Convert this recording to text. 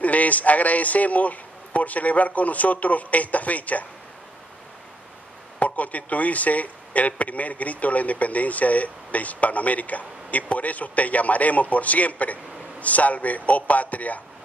Les agradecemos por celebrar con nosotros esta fecha, por constituirse el primer grito de la independencia de Hispanoamérica. Y por eso te llamaremos por siempre, salve, oh patria.